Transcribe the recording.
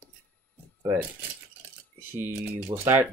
But he will start